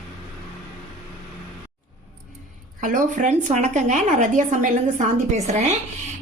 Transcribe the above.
Hello friends, வணக்கங்க. நான் ரதியா சமையலேருந்து சாந்தி பேசுகிறேன்.